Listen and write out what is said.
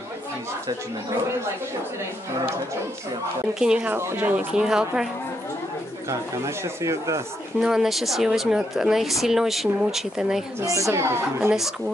He's touching the dog. You wanna touch it? See how Can you help, Женя, can you help her? Как? Она сейчас ее даст. Но она сейчас ее возьмет. Она их сильно очень мучает. Она squash.